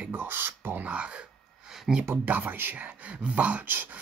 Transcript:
Jego szponach. Nie poddawaj się, walcz.